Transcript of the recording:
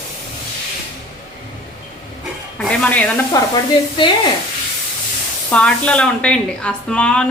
అంటే మనం ఏదన్నా పొరపాటు చేస్తే పాటలు అలా ఉంటాయండి. అస్తమాను.